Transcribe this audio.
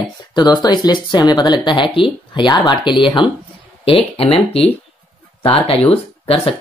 तो दोस्तों इस लिस्ट से हमें पता लगता है कि 1000 वाट के लिए हम 1 mm की तार का यूज कर सकते।